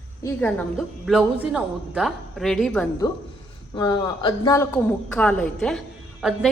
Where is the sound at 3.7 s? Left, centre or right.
Centre.